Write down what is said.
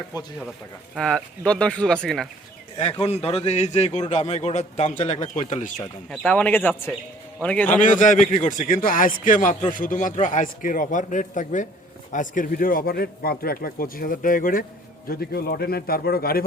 25,000 টাকা। দরদামের সুযোগ আছে কিনা? এখন ধরো যে এই যে গরুটা, আমি এই গরুটার দাম চাইলে 1,45,000 চাইতাম। হ্যাঁ, তা অনেকে যাচ্ছে, অনেকে আমিও যাই বিক্রি করছি, কিন্তু আজকে মাত্র শুধুমাত্র আজকের অফার রেট থাকবে, আজকের ভিডিওর অফার রেট মাত্র 1,25,000 টাকা করে। যদি কেউ লটে নেয় তারপরে গাড়ি।